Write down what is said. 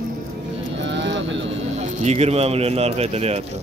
20 million narx aytilyapti.